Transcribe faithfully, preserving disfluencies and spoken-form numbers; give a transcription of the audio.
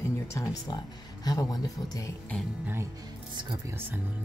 In your time slot. Have a wonderful day and night, Scorpio Sun, Moon.